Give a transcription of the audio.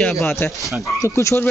क्या बात है। तो कुछ और।